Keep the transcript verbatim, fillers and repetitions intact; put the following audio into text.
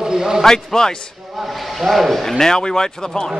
Eighth place. And now we wait for the final.